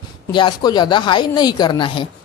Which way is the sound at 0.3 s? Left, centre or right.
Centre.